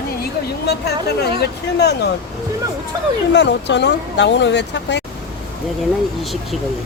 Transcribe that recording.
아니 이거 68,000원, 이거 7만 원. 75,000원. 75,000원? 나 오늘 왜 자꾸 여기는 20kg에.